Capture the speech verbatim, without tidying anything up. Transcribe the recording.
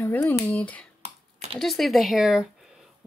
I really need, I just leave the hair.